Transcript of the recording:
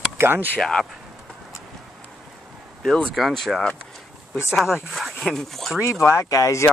Gun shop. Bill's Gun Shop. We saw like fucking three black guys.